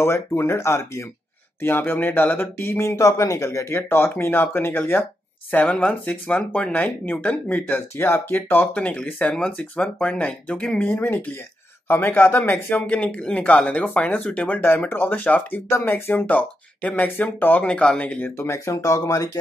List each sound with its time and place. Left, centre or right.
0.0 s speech: left
1.6 s speech: left
3.1 s speech: left
5.5 s speech: left
8.7 s speech: left
10.9 s speech: left
12.7 s speech: left
14.9 s speech: left
16.2 s speech: left
17.6 s speech: centre
18.4 s speech: left